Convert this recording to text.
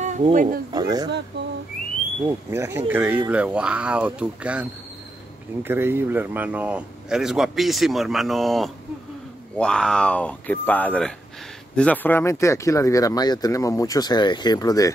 Buenos días, a ver. Guapo. Mira qué increíble. Wow, tucán. Qué increíble, hermano. Eres guapísimo, hermano. Wow, qué padre. Desafortunadamente aquí en la Riviera Maya tenemos muchos ejemplos de